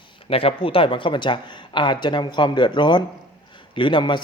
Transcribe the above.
นะครับผู้ใต้บังคับบัญชาอาจจะนำความเดือดร้อน หรือนำมา